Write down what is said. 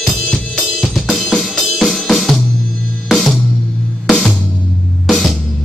(no speech)